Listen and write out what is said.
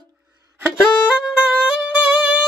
(no speech)